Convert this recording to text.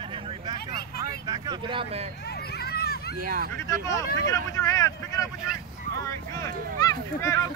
Henry, back up. Back up. Pick it up, Max. Yeah. Go get that ball. Pick it up with your hands. Pick it up with your hands. All right, good. Get ready.